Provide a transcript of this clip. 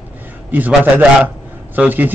第18 slider 啊，so you can.